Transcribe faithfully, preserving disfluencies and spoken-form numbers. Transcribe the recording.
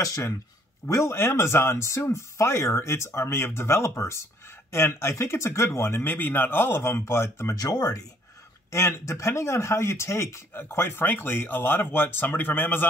Question, will Amazon soon fire its army of developers? And I think it's a good one, and maybe not all of them, but the majority. And depending on how you take, quite frankly, a lot of what somebody from Amazon